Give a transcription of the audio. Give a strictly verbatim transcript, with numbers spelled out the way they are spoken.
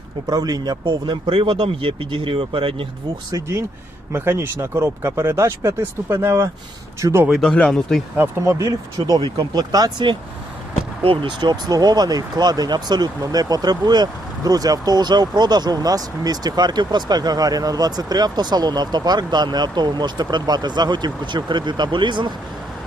Управління повним приводом, є підігріви передніх двох сидінь, механічна коробка передач п'ятиступенева. Чудовий доглянутий автомобіль в чудовій комплектації. Повністю обслугований, вкладень абсолютно не потребує. Друзі, авто вже у продажу у нас в місті Харків, проспект Гагаріна, двадцять три, автосалон «Автопарк». Дане авто ви можете придбати за готівку чи в кредит або лізинг.